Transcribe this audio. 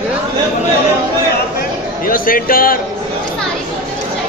Your center.